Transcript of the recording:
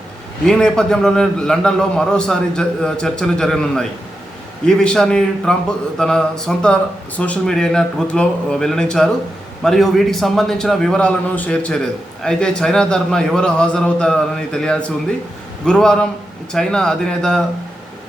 ఈ నేపథ్యంలోనే లండన్లో మరోసారి చర్చలు జరగనున్నాయి. ఈ విషయాన్ని ట్రంప్ తన సొంత సోషల్ మీడియా అయిన ట్రూత్లో వెల్లడించారు. మరియు వీటికి సంబంధించిన వివరాలను షేర్ చేయలేదు. అయితే చైనా తరఫున ఎవరు హాజరవుతారని తెలియాల్సి ఉంది. గురువారం చైనా అధినేత